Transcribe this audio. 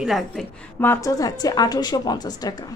লাগবে। মাত্র থাকছে 1850 টাকা।